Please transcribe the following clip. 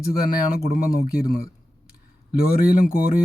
തന്നെയാണ് കുടുംബം നോക്കിയിരുന്നത്. ലോറിയിലും.